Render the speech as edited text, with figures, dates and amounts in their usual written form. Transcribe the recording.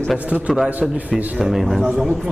Para estruturar isso é difícil também, né? Nós vamos.